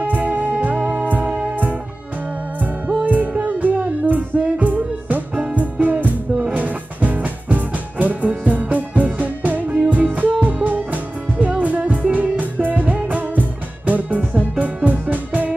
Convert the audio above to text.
Voy cambiando según soplan los vientos. Por tus antojos empeño mis ojos y aún así te negas. Por tus antojos empeño.